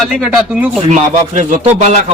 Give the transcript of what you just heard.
খালি বেটা তুমি করো। মা বাপরে যত বালা।